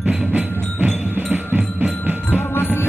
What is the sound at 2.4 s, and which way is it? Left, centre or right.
Music, left.